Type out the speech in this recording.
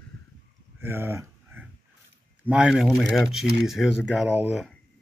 Yeah. Mine only have cheese. His got all the